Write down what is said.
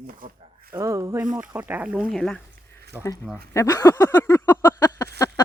เออ เฮ้ย มดเข้าต๋าลุงเห็นละ เนาะ ไอ้ปอ